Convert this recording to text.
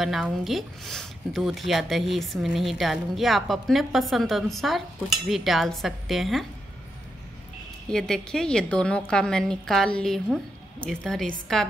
बनाऊंगी, दूध या दही इसमें नहीं डालूंगी। आप अपने पसंद अनुसार कुछ भी डाल सकते हैं। ये देखिए, ये दोनों का मैं निकाल ली हूँ, इधर इसका।